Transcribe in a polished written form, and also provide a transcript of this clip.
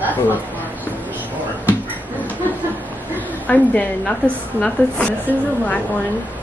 I'm dead. Not this, not this. This is a black one.